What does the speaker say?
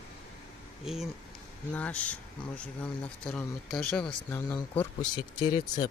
И наш, мы живем на втором этаже в основном корпусе, где рецепт.